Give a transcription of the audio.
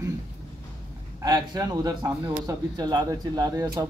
Action. उधर सामने वो सब भी चिल्ला रहे चिल्ला रहे सब।